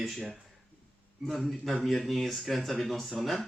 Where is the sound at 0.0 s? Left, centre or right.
Centre.